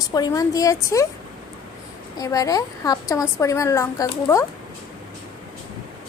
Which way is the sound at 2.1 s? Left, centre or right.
Centre.